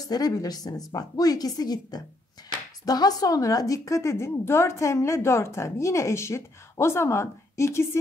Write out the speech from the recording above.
Gösterebilirsiniz. Bak bu ikisi gitti. Daha sonra dikkat edin, 4M ile 4M yine eşit. O zaman ikisi